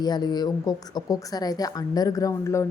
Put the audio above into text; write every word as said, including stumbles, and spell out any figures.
ఇంకొక ఒక్కొక్కసారి అయితే అండర్ గ్రౌండ్లో.